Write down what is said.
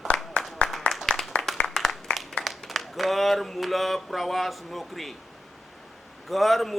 घर, मुलं, प्रवास, नोकरी. घर.